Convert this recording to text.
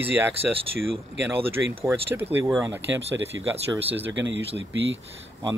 Easy access to, again, all the drain ports. Typically, we're on a campsite. If you've got services, they're going to usually be on